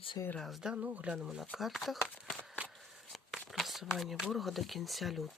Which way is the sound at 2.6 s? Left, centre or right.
Centre.